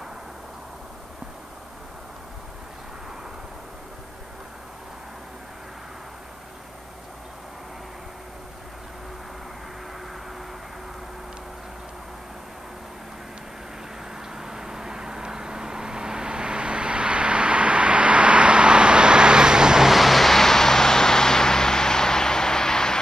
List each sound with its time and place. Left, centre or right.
14.3 s vehicle: centre
19.9 s vehicle: centre